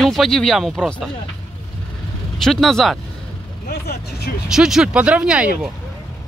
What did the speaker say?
Не упади в яму просто. Чуть назад. Назад чуть-чуть. Чуть-чуть, подровняй его.